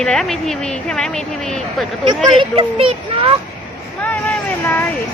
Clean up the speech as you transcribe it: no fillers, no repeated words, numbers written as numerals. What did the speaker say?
แล้วมีทีวีใช่ไหมมีทีวีเปิดการ์ตูนให้เด็กดู ติดเนาะ ไม่เป็นไร